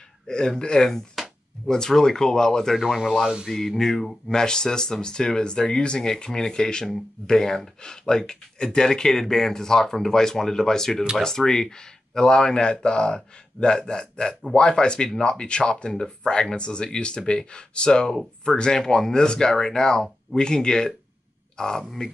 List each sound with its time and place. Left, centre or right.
0.6 s speech: centre